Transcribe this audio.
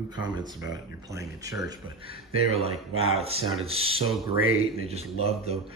Comments about your playing at church, but they were like, wow, it sounded so great. And they just loved the